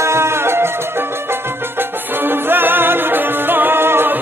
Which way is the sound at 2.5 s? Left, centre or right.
Right.